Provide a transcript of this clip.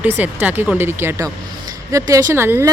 സെറ്റാക്കി കൊണ്ടിരിക്കുക കേട്ടോ. ഇത് അത്യാവശ്യം നല്ല